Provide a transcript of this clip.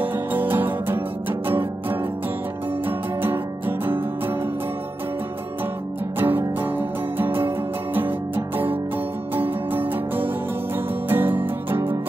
(no speech)